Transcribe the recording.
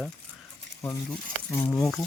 ಒಂದು ಮೂರು.